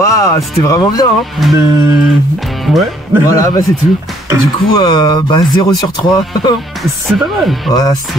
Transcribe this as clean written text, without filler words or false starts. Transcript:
Ah, c'était vraiment bien, hein. Mais ouais. Voilà, bah c'est tout. Du coup, bah 0 sur 3. C'est pas mal. Ouais, c'est.